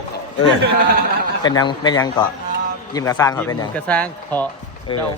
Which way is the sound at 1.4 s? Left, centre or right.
Centre.